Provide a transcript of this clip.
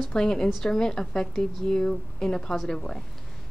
Playing an instrument affected you in a positive way?